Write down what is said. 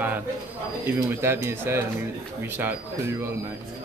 Even with that being said, I mean, we shot pretty well tonight.